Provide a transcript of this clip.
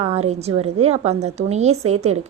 6 inch வருது. அப்போ அந்த துணியே சேர்த்து எடுக்க.